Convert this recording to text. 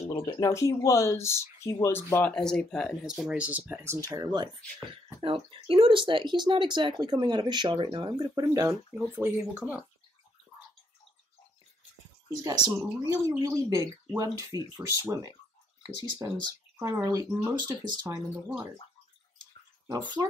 A little bit. Now, he was bought as a pet and has been raised as a pet his entire life. Now, you notice that he's not exactly coming out of his shell right now. I'm going to put him down, and hopefully he will come out. He's got some really, really big webbed feet for swimming, because he spends primarily most of his time in the water. Now, Florida